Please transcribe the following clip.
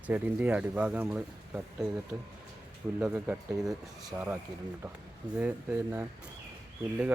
ചെടീന്റെ അടിഭാഗം നമ്മൾ കട്ട് ചെയ്തിട്ട് പുല്ലൊക്കെ കട്ട് ചെയ്ത് ഉഷാറാക്കിയിട്ടുണ്ട് കേട്ടോ. ഇത് പിന്നെ പുല്ല്.